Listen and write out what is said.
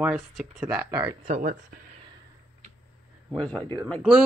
Why I stick to that. All right, so let's, where's what I do with my glue?